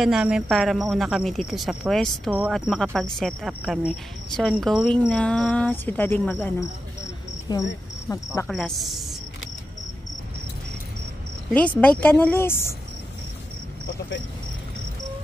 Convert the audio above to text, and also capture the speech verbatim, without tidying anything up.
Namin para mauna kami dito sa pwesto at makapag-set up kami. So, ongoing na si Dading mag ano, yung magbaklas. Liz, bike ka na, Liz.